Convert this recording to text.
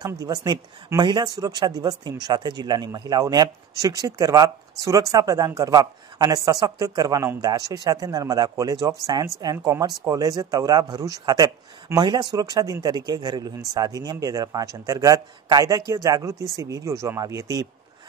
દિવસની મહિલા સુરક્ષા દિવસ થીમ સાથે જિલ્લાની મહિલાઓને શિક્ષિત કરવા, સુરક્ષા પ્રદાન કરવા અને સશક્ત કરવાના ઉમદા આશય સાથે Narmada College of Science and Commerce College, Tavra, Bharuch ખાતે મહિલા સુરક્ષા દિન તરીકે ઘરેલું હિંસા અધિનિયમ 2005 અંતર્ગત કાયદાકીય જાગૃતિ શિબિર યોજવામાં આવી હતી.